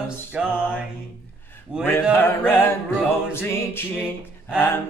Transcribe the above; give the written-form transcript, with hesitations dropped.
Sky, with her red rosy cheek and